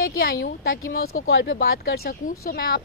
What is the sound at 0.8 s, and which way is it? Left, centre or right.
A woman's voice, left.